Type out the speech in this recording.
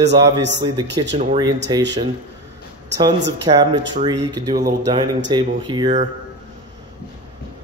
Is obviously the kitchen orientation. Tons of cabinetry. You could do a little dining table here.